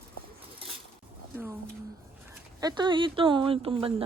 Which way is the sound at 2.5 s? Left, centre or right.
Centre.